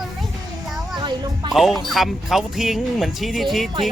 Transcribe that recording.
ไม่กินแล้วอ่ะ ปล่อยลงไป เขาทำเขาทิ้งเหมือนชี้ที่ทิ้ง